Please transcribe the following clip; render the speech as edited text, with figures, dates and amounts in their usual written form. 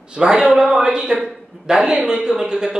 Sebahagian ulama lagi kata, dalil mereka kata